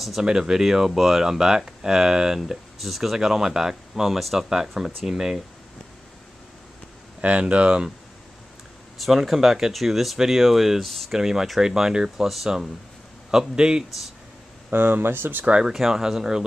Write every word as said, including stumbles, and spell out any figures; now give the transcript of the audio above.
Since I made a video, but I'm back, and just because I got all my back, all my stuff back from a teammate, and um, just wanted to come back at you. This video is gonna be my trade binder plus some updates. Um, my subscriber count hasn't really